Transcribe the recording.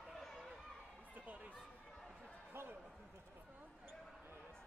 Storage.